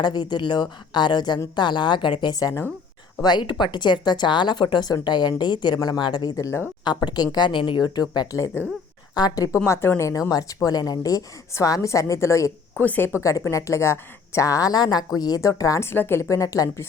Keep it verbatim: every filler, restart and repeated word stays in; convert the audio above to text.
వీధుల్లో ఆ రోజంతా అలా గడిపేశాను. వైట్ పట్టు చీరతో చాలా ఫొటోస్ ఉంటాయండి తిరుమల మాడవీధుల్లో. అప్పటికింకా నేను యూట్యూబ్ పెట్టలేదు. ఆ ట్రిప్ మాత్రం నేను మర్చిపోలేనండి. స్వామి సన్నిధిలో ఎక్కువసేపు గడిపినట్లుగా చాలా నాకు ఏదో ట్రాన్స్లోకి వెళ్ళిపోయినట్లు అనిపిస్తుంది.